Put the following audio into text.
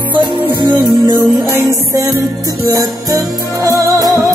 Vẫn hương nồng anh xem tựa tấm áo.